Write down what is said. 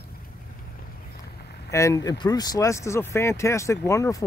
And Improved Celeste is a fantastic, wonderful